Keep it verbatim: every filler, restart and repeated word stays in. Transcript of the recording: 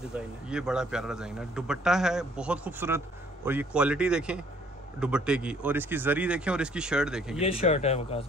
Design है। ये बड़ा प्यारा डिजाइन है। दुपट्टा है बहुत खूबसूरत और ये क्वालिटी देखें दुपट्टे की, और इसकी जरी देखें और इसकी शर्ट देखें। ये शर्ट है वकास।